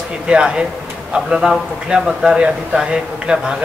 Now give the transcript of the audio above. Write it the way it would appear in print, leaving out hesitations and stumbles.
इथे आहे, आपलं नाव कुठल्या मतदार यादीत आहे, कुठल्या भागात.